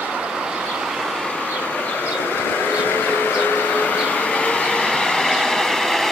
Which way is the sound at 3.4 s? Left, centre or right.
Left.